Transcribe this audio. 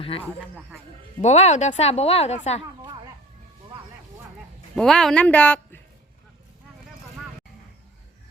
บ่เว้าดอกซะ บ่เว้าดอกซะ บ่เว้านำดอก